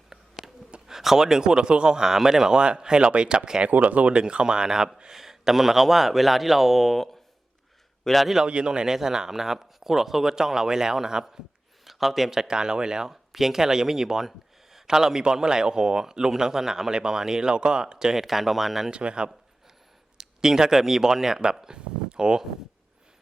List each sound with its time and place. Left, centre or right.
0.1 s a sound: centre
0.9 s speech: centre
3.7 s speech: right
4.1 s a man's voice: right; by 8.3 s centre
8.4 s speech: right
18.1 s a man's voice: centre
18.9 s speech: right
20.1 s speech: centre